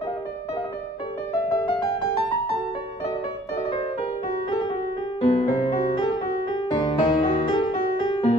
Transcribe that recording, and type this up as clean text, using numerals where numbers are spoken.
(no speech)